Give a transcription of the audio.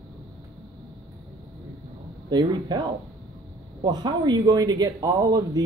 They repel. Well, how are you going to get all of